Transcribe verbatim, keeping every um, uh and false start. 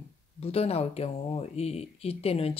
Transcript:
묻어나올 경우 이, 이때는.